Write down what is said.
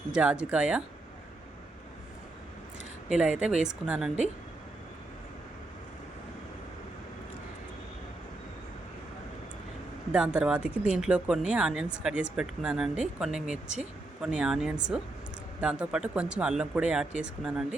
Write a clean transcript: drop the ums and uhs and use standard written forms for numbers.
జాజికాయ ఇలా అయితే వేసుకున్నానండి. దాని తర్వాతకి దీంట్లో కొన్ని ఆనియన్స్ కట్ చేసి పెట్టుకున్నానండి. కొన్ని మిర్చి, కొన్ని ఆనియన్స్, దాంతోపాటు కొంచెం అల్లం కూడా యాడ్ చేసుకున్నానండి.